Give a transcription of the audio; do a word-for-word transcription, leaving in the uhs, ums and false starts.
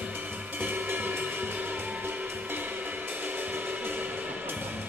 (no speech)